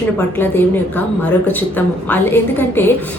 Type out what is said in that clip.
పట్ల దేవుని యొక్క మరొక చిత్తము. ఎందుకంటే